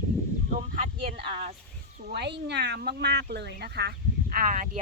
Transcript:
ลมพัดเย็น สวยงามมากๆเลยนะคะ เดี๋ยว